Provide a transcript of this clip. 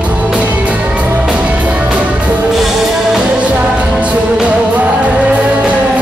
Cast your fish out into the water.